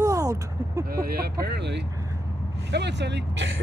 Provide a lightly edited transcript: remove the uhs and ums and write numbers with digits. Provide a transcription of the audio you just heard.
Yeah, apparently. Come on, Sonny.